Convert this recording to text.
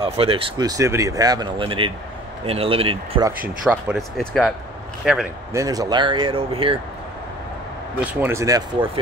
For the exclusivity of having a limited production truck, but it's got everything. Then there's a Lariat over here. This one is an F-450.